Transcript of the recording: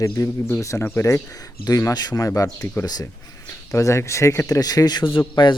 বিবেচনা করে 2 মাস সময় বাড়তি করেছে। তবে যাই হোক, সেই ক্ষেত্রে সেই সুযোগ পায়।